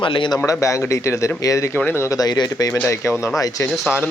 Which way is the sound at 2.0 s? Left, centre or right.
Left.